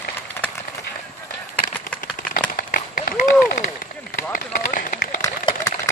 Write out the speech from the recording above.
Woo! It's getting dropping already.